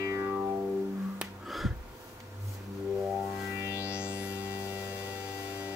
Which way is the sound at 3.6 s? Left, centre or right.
Right.